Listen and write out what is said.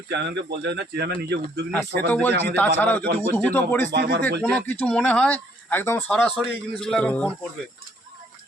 চেয়ারম্যানকে বলতে হয় না, চেয়ারম্যান নিজে উদ্যোগ নিয়ে হ্যাঁ, সে তো বলছি, তাছাড়াও যদি উদ্ভূত পরিস্থিতিতে কোনো কিছু মনে হয়, একদম সরাসরি এই জিনিসগুলো একদম ফোন করবে।